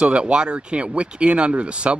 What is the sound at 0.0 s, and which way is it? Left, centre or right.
Speech, right.